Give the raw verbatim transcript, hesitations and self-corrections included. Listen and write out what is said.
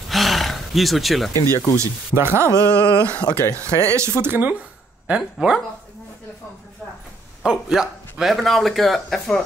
Hier zo chillen in de jacuzzi. Daar gaan we. Oké, ga jij eerst je voeten erin doen? En? Warm? Wacht, ik moet mijn telefoon voor de vraag. Oh, ja. We hebben namelijk uh, even